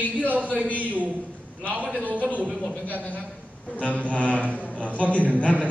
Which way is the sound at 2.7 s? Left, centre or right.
Left.